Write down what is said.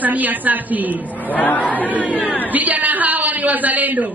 Samia safi. Vijana hawa ni wazalendo.